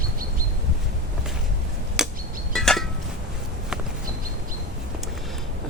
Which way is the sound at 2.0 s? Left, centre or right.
Centre.